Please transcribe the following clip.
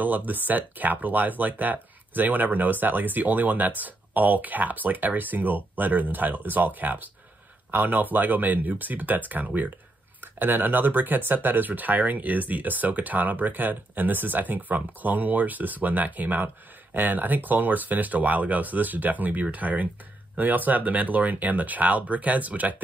Of the set capitalized like that. Has anyone ever noticed that? Like, it's the only one that's all caps. Like, every single letter in the title is all caps. I don't know if LEGO made an oopsie, but that's kind of weird. And then another BrickHeadz set that is retiring is the Ahsoka Tano BrickHead. And this is, I think, from Clone Wars. This is when that came out. And I think Clone Wars finished a while ago, so this should definitely be retiring. And then we also have the Mandalorian and the Child BrickHeadz, which I